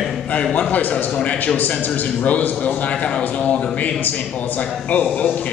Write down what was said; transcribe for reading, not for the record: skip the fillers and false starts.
One place I was going at, Joe Senser's in Roseville, and I found I was no longer made in St. Paul. It's like, oh, okay.